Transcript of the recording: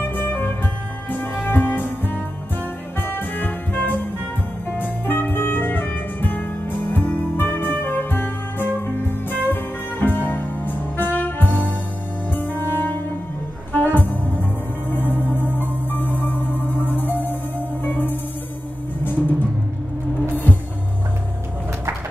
(no speech)